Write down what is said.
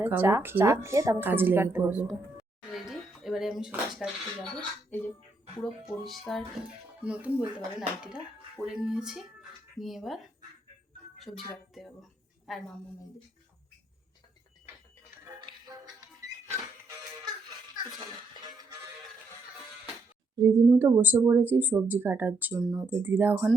খাবো, খেয়ে কাজে লেগে পড়বো। রেডি, এবারে আমি সবজি কাটতে যাবো। এই যে পুরো পরিষ্কার নতুন বলতে পারো নাইটিটা পরে নিয়েছি, নিয়ে এবার সবজি কাটতে যাবো। আর মাম্মা মেয়েদের চলো। রীতিমতো বসে পড়েছি সবজি কাটার জন্য। তো দিদা ওখানে।